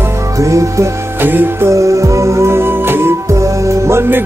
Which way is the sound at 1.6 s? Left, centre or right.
Right.